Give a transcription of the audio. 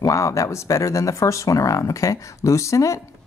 Wow, that was better than the first one around, okay? Loosen it.